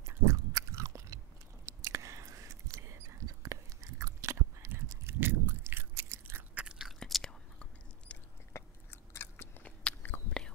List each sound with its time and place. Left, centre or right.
0.0 s biting: right
1.7 s a sound: right
6.5 s chewing: centre
6.9 s whispering: centre
8.1 s chewing: centre
8.5 s biting: left
9.6 s biting: centre